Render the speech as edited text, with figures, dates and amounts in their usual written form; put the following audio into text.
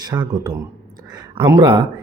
স্বাগতম। আমরা